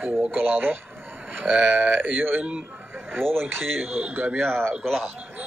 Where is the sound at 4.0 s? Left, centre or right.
Right.